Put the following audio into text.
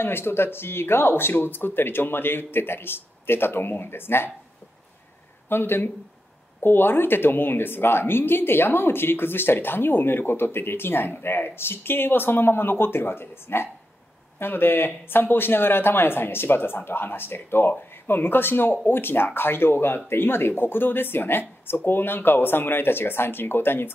の人たちがお城を作ったりちょんまげ打ってたりしてたと思うんですね。なのでこう歩いてて思うんですが、人間って山を切り崩したり谷を埋めることってできないので、地形はそのまま残ってるわけですね。なので散歩をしながら玉屋さんや柴田さんと話してると、昔の大きな街道があって、今でいう国道ですよね。そこをなんかお侍たちが参勤交代に